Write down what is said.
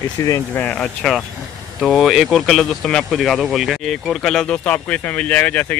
इसी रेंज में है। अच्छा, तो एक और कलर दोस्तों मैं आपको दिखा दूँ खोल के। एक और कलर दोस्तों आपको इसमें मिल जाएगा, जैसे कि।